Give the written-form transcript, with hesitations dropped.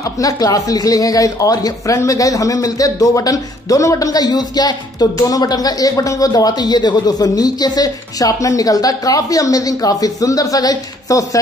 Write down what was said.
अपना क्लास लिख लेंगे गाइज। और ये फ्रंट में गाइज हमें मिलते हैं दो बटन, दोनों बटन का यूज क्या है तो दोनों बटन का एक बटन को दबाते ये देखो दोस्तों नीचे से शार्पनर निकलता है, काफी अमेजिंग, काफी सुंदर सा गाइज। सो।